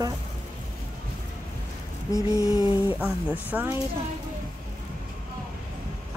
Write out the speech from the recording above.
Maybe on the side.